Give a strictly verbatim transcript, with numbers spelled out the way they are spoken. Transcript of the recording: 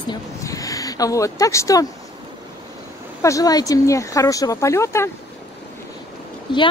Вот, так что пожелайте мне хорошего полета. Я